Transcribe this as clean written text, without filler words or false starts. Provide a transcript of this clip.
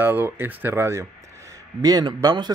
Este radio. Bien, vamos a